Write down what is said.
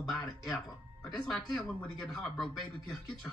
Nobody ever. But that's why I tell women when they get heart broke, baby, if you get your